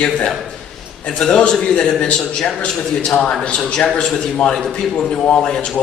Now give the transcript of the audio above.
Give them. And for those of you that have been so generous with your time and so generous with your money, the people of New Orleans will